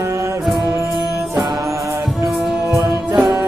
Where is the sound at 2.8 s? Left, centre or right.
Right.